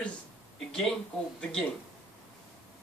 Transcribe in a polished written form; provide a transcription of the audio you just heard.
Is a game called The Game.